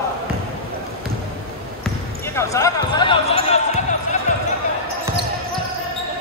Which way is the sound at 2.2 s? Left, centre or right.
Centre.